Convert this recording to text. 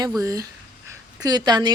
หวือ คือตอนนี้